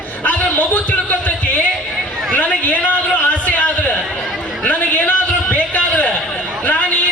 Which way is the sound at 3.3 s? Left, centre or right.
Left.